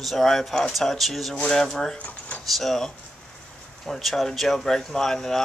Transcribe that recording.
Or iPod Touches or whatever. So I'm gonna try to jailbreak mine tonight.